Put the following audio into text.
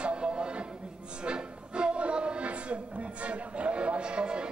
Pizza, trova la pizza, pizza, che va.